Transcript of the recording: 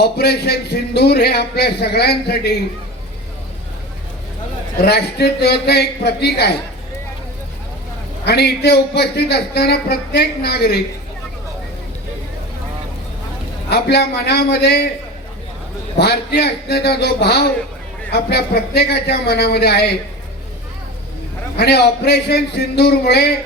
Operation सिंदूर हे आपल्या सगळ्यांसाठी राष्ट्रीयत्वाचं एक प्रतीक आहे आणि इथे उपस्थित असणारा प्रत्येक नागरिक आपल्या मनामध्ये भारतीय असण्याचा जो भाव आपल्या प्रत्येकाच्या मनामध्ये आहे आणि ऑपरेशन सिंदूरमुळे.